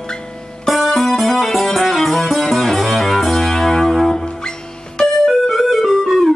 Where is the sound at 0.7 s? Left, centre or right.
Centre.